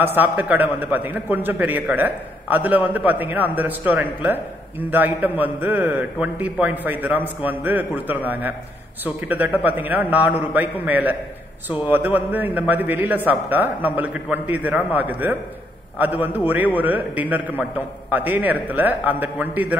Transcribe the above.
சாப்பிட்ட கடை வந்து பார்த்தீங்கன்னா கொஞ்சம் பெரிய கடை. அதில் வந்து பார்த்தீங்கன்னா அந்த ரெஸ்டாரண்ட்ல இந்த ஐட்டம் வந்து 20.5 திராம்ஸ்க்கு வந்து கொடுத்துருந்தாங்க. ஸோ கிட்டத்தட்ட பார்த்தீங்கன்னா 400 ரூபாய்க்கும் மேலே. ஸோ அது வந்து இந்த மாதிரி வெளியில சாப்பிட்டா நம்மளுக்கு 20 திராம் ஆகுது. அது வந்து ஒரே ஒரு டின்னருக்கு மட்டும். அதே நேரத்தில் அந்த 20